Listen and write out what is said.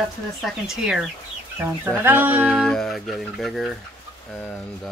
Up to the second tier. Dun, dun, dun, dun. Definitely getting bigger, and